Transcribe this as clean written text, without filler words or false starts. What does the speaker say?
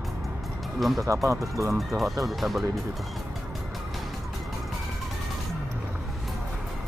Sebelum ke kapal atau sebelum ke hotel bisa beli di situ.